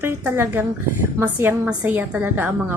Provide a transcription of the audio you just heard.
Talagang masayang masaya talaga ang mga